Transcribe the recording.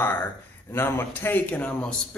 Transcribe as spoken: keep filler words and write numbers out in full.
And I'm gonna take and I'm gonna spin.